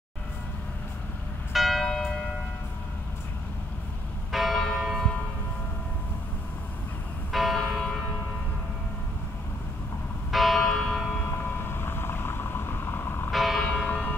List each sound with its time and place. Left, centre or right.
1.5 s church bell: centre
4.3 s church bell: centre
7.3 s church bell: centre
10.3 s church bell: centre
11.3 s vehicle: left
13.3 s church bell: centre
13.7 s a sound: left